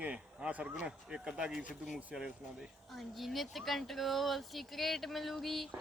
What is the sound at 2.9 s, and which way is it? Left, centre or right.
Speech, centre.